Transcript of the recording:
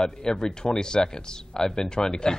Every 20 seconds. I've been trying to keep